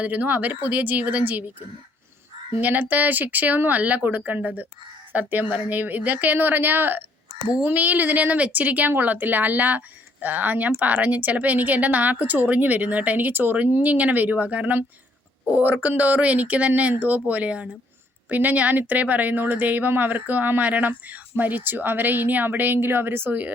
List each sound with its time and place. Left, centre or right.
0.0 s speech: right
2.6 s speech: right